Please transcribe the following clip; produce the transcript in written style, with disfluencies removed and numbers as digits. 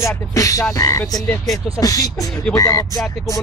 Freestyle, ¿me entendés que esto es así? Y voy a mostrarte cómo.